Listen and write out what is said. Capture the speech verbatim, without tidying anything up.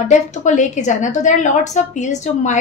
Depth को लेके जाना, तो there are lots of peels जो।